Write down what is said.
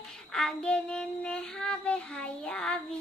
අගෙනෙන්නේ have හයාවි.